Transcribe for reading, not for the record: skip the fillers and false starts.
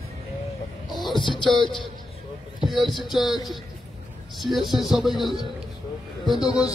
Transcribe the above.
RC church, TLC church, CSI சபைகள், பெந்தகோஸ்து.